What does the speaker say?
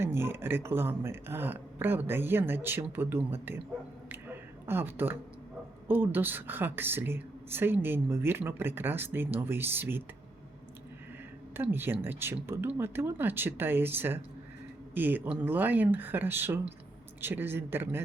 Реклами, а правда, є над чим подумати. Автор Олдос Хакслі. Цей неймовірно прекрасний новий світ. Там є над чим подумати. Вона читається і онлайн хорошо, через інтернет.